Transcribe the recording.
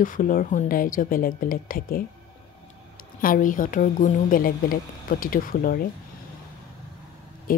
ফুলৰ সৌন্দৰ্য বেলেগ বেলেগ থাকে আৰু ইহঁতৰ গুণো বেলেগ বেলেগ প্ৰতিটো ফুলৰে।